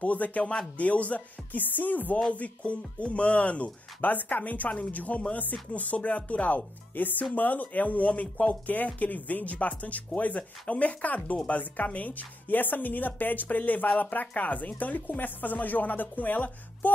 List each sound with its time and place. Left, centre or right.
0.0 s speech: left
1.6 s a woman's voice: left
2.3 s speech: left
4.0 s a woman's voice: left